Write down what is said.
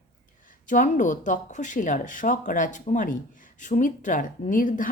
চণ্ড তক্ষশিলার শক রাজকুমারী সুমিত্রার।